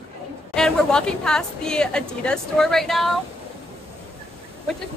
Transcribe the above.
And we're walking past the Adidas store right now, which is